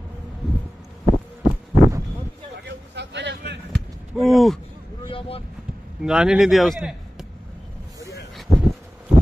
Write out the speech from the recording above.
जाने नहीं दिया उसने।